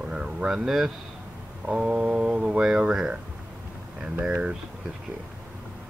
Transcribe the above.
We're going to run this all the way over here. And there's his key.